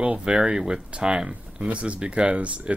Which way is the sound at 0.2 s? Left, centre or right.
Right.